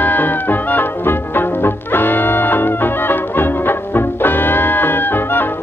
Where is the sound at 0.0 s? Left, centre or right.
Left.